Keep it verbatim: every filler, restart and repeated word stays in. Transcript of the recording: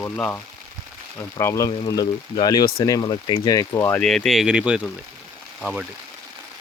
వల్ల ప్రాబ్లం ఏముండదు. గాలి వస్తేనే మనకు టెన్షన్ ఎక్కువ, అది అయితే ఎగిరిపోతుంది కాబట్టి.